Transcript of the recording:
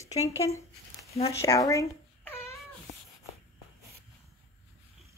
Drinking? Not showering?